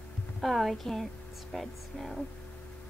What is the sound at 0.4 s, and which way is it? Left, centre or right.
Speech, centre.